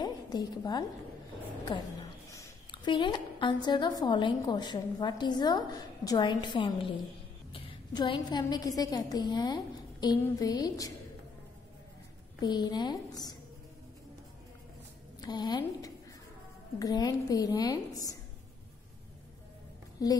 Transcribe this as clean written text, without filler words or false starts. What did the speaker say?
देखभाल करना। फिर है answer the following question, what is a joint family. Joint family किसे कहते हैं? In which parents and grandparents live.